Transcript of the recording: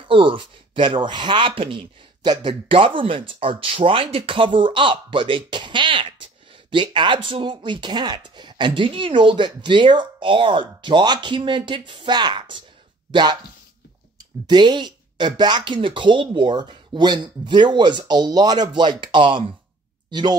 Earth that are happening that the governments are trying to cover up, but they can't. They absolutely can't. And did you know that there are documented facts that they, back in the Cold War, when there was a lot of like,